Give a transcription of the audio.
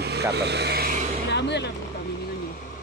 Kato.